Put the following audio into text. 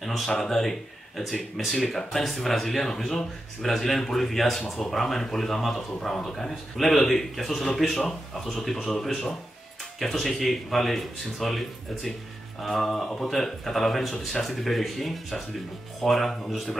Ενός σαραντάρι, έτσι, με σίλικα. Αυτά είναι στη Βραζιλία νομίζω. Στη Βραζιλία είναι πολύ διάσημο αυτό το πράγμα, είναι πολύ γαμάτο αυτό το πράγμα να το κάνεις. Βλέπετε ότι και αυτός εδώ πίσω, αυτός ο τύπος εδώ πίσω, και αυτός έχει βάλει συνθόλη, έτσι. Οπότε καταλαβαίνεις ότι σε αυτή την περιοχή, σε αυτή την χώρα, νομίζω στην